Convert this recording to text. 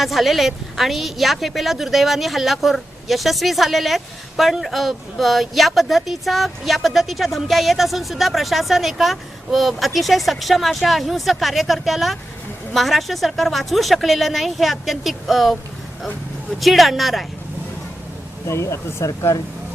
झालेले आहेत आणि या खेपेला दुर्दैवाने हल्लाखोर यशस्वी झालेले आहेत. पण या पद्धतीच्या धमक्या येत असून सुद्धा प्रशासन एका अतिशय सक्षम अशा अहिंसक कार्यकर्त्याला महाराष्ट्र सरकार वाचवू शकलेलं नाही, हे अत्यंतिक चीड आणणार आहे. ताई, आता सरकार.